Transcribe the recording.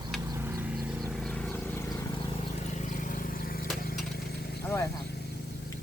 อร่อยค่ะ